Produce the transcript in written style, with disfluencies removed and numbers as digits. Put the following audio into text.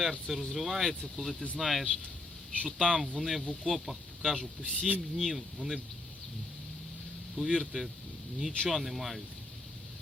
Серце розривається, коли ти знаєш, що там вони в окопах, кажу, по 7 днів, вони, повірте, нічого не мають.